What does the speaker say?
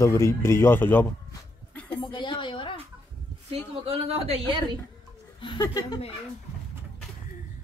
Brilloso yo. Como que ya va a llorar. Sí, como que unos ojos de Jerry. Dios mío.